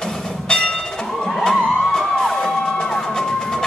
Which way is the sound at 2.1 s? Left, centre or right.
Centre.